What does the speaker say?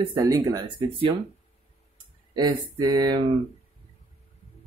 Está el link en la descripción.